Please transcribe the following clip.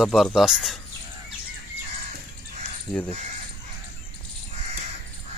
ज़बरदस्त। ये देख।